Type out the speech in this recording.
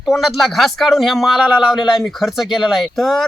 तोंडातला घास काढून ह्या मालाला लावलेला आहे, मी खर्च केलेला आहे. तर.